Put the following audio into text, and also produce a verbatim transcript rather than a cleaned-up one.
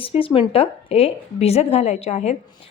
वीस वीस मिनटं हे भिजत घालायचे आहेत.